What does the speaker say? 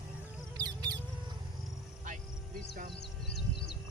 Hi, please come.